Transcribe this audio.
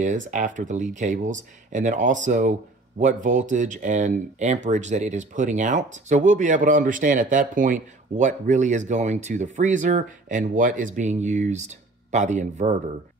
is after the lead cables, and then also what voltage and amperage that it is putting out. So we'll be able to understand at that point what really is going to the freezer and what is being used by the inverter.